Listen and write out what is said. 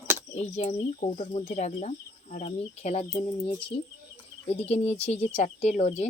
এই যে আমি কৌটোর মধ্যে রাখলাম, আর আমি খেলার জন্য নিয়েছি, এদিকে নিয়েছি এই যে 4টে লজেন।